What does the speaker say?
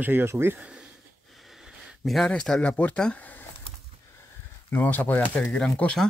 Conseguido subir. Mirad, esta es la puerta. No vamos a poder hacer gran cosa.